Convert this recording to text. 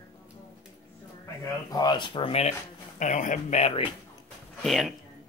I gotta pause for a minute. I don't have a battery in.